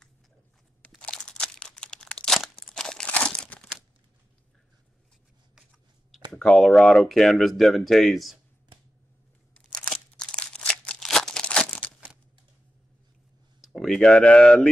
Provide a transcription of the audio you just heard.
For Colorado, canvas, Devon Toews. We got